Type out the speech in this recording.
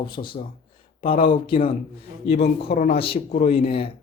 하옵소서. 바라옵기는 이번 코로나19로 인해.